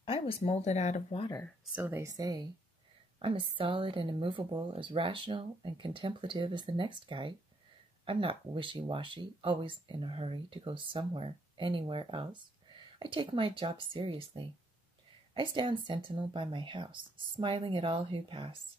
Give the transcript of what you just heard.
I was molded out of water, so they say. I'm as solid and immovable, as rational and contemplative as the next guy. I'm not wishy-washy, always in a hurry to go somewhere, anywhere else. I take my job seriously. I stand sentinel by my house, smiling at all who pass.